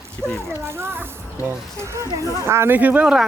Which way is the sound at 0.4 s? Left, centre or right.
Right.